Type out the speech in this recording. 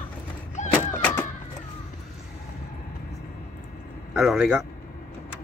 Alors les gars,